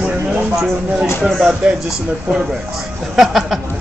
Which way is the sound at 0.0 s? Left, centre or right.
Centre.